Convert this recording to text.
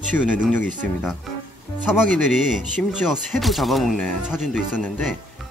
치우는 능력이 있습니다. 사마귀들이 심지어 새도 잡아먹는 사진도 있었는데.